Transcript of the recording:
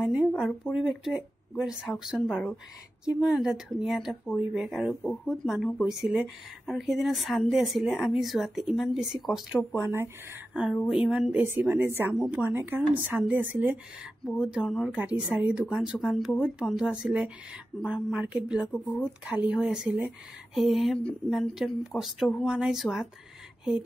হয়নে? আৰু পৰিৱেশটো একবাৰ চাওকচোন বাৰু, কিমান এটা ধুনীয়া এটা পৰিৱেশ। আৰু বহুত মানুহ গৈছিলে আৰু সেইদিনা ছানডে আছিলে। আমি যোৱাতে ইমান বেছি কষ্ট পোৱা নাই আৰু ইমান বেছি মানে জামো পোৱা নাই, কাৰণ ছানডে আছিলে। বহুত ধৰণৰ গাড়ী চাড়ী, দোকান চোকান বহুত বন্ধ আছিলে বা মাৰ্কেটবিলাকো বহুত খালী হৈ আছিলে। সেয়েহে ইমান এটা কষ্ট হোৱা নাই যোৱাত। সেই।